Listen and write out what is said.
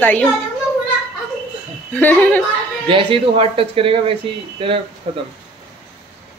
जैसे ही तू हाथ टच करेगा वैसे ही तेरा खत्म।